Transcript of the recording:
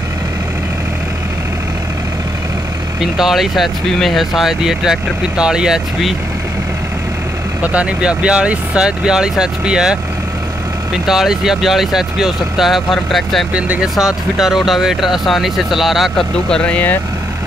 45 HP में है शायद ये ट्रैक्टर, 45 HP, पता नहीं 42, शायद 42 HP है, 45 या 42 HP हो सकता है। Farm track champion देखिए 7 फीटा रोटावेटर आसानी से चला रहा, कद्दू कर रहे हैं।